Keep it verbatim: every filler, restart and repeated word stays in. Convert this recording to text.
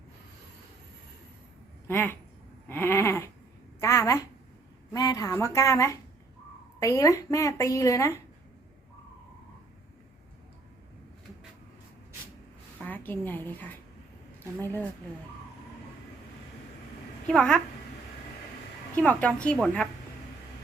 แม่ แม่ กล้าไหม แม่ถามว่ากล้าไหม ตีไหมแม่ตีเลยนะ ป้ากินใหญ่เลยค่ะ ยังไม่เลิกเลย พี่หมอกครับ พี่หมอกจอมขี้บ่นครับ